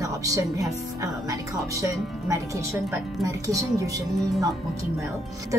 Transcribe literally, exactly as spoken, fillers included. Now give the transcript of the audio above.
Option, we have a medical option, medication, but medication usually not working well. The